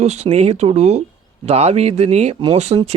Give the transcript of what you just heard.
స్నేహితుడు దావీదుని మోసం.